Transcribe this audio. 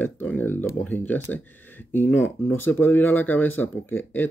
Esto en el double hinge ese. Y no, no se puede virar la cabeza porque